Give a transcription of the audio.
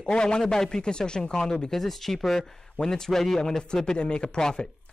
Oh, I want to buy a pre-construction condo because it's cheaper. When it's ready, I'm going to flip it and make a profit.